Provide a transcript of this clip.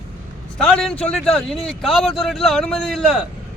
ஸ்டாலின் சொல்லிட்டார், இனி காவல்துறையில அனுமதி இல்லை.